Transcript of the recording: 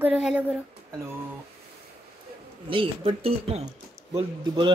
करो, हेलो करो। हेलो। नहीं, बट तू ना बोल बोलो।